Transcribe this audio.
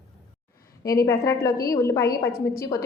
నేను ఈ పెసరట్లోకి ఉల్లిపాయ, పచ్చిమిర్చి, కొత్తిమీర.